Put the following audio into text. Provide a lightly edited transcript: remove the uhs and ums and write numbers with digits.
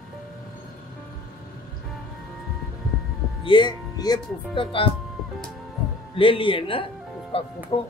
ये पुस्तक आप ले लिए ना, उसका फोटो।